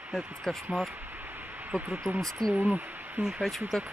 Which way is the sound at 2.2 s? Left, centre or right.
Centre.